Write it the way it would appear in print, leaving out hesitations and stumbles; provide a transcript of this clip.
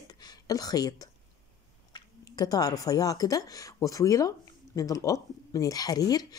الخيط. قطع رفيعة كده وطويلة من القطن من الحرير.